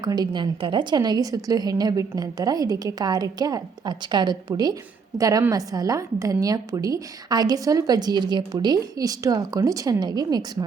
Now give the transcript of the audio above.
ಹಾಕೊಂಡಿದ ನಂತರ ಚೆನ್ನಾಗಿ ಸುತ್ತಲೂ ಎಣ್ಣೆ ಬಿಟ್ಟ ನಂತರ ಇದಕ್ಕೆ ಖಾರಕ್ಕೆ ಅಚ್ಕಾರದ ಪುಡಿ, ಗರಂ ಮಸಾಲ, ಧನಿಯಾ ಪುಡಿ, ಹಾಗೆ ಸ್ವಲ್ಪ ಜೀರಿಗೆ ಪುಡಿ ಇಷ್ಟು ಹಾಕ್ಕೊಂಡು ಚೆನ್ನಾಗಿ ಮಿಕ್ಸ್.